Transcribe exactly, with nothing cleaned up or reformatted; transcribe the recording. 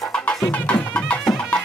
(no speech)